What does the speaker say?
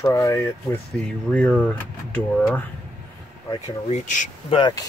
Try it with the rear door. I can reach back.